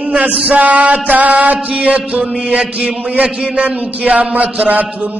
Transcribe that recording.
الساعة آتیة، یقینا قیامت راتلونکې.